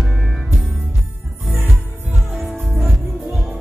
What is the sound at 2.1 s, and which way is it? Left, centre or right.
Music, right.